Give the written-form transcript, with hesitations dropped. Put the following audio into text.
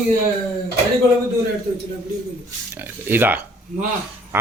கறி குழம்பு தூரம் எடுத்து வச்சிடும், அப்படி இருக்குது. இதா? அம்மா.